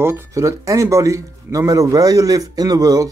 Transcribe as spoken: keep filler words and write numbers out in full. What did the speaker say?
So that anybody, no matter where you live in the world,